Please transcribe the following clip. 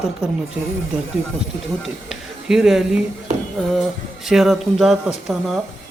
कर्मचारी, विद्यार्थी उपस्थित होते. ही रॅली शहरातून जात असताना.